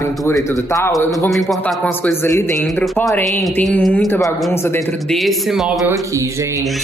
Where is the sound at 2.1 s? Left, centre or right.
Left.